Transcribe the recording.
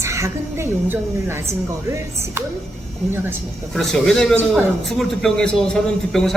작은데 용적률 낮은 거를 지금 공략하시면 어떨까요? 그렇죠. 왜냐면은 22평에서 32평을.